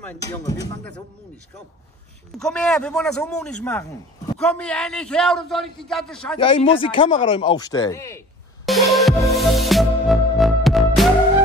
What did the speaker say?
Mein Junge, wir machen das harmonisch, komm. Komm her, wir wollen das harmonisch machen. Komm hier endlich her, oder soll ich die ganze Scheiße... Ja, ich muss die Kamera doch eben aufstellen. Nee.